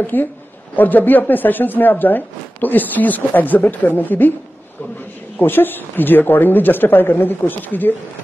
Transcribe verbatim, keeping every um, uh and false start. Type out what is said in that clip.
रखिए और जब भी अपने सेशंस में आप जाएं तो इस चीज को एग्जिबिट करने की भी कोशिश कीजिए, अकॉर्डिंगली जस्टिफाई करने की कोशिश कीजिए।